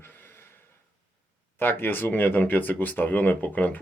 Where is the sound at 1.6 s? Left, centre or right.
Left.